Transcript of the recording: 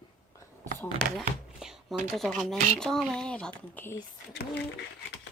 죄송하고요. 먼저 제가 맨 처음에 받은 케이스는.